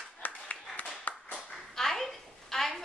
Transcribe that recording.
I'm